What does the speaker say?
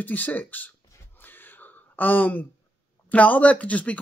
56. Now, all that could just be